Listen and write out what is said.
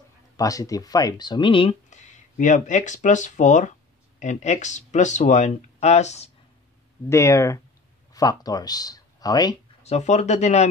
Positive 5. So meaning, we have x plus 4 and x plus 1 as their factors. Okay? So for the denominator,